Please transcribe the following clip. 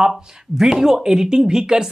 आप video editing भी कर।